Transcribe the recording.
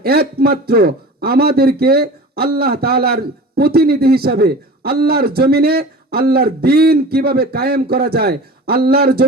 একমাত্র আমাদেরকে আল্লাহ তাআলার প্রতিনিধি হিসাবে আল্লাহর জমিনে আল্লাহর দ্বীন কিভাবে কায়েম করা যায়, আল্লাহর।